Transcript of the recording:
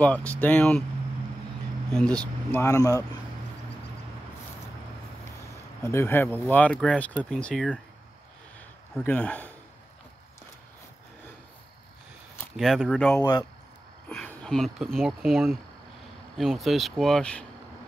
Blocks down and just line them up. I do have a lot of grass clippings here. We're gonna gather it all up. I'm gonna put more corn in with those squash.